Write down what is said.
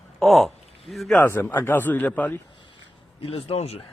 O, i z gazem. A gazu ile pali? Ile zdąży.